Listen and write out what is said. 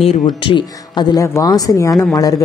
நீர் ஊற்றி அதுல வாசனையான மலர்கள்.